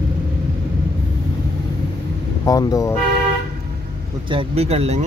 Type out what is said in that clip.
Horn दो और तो चेक भी कर लेंगे।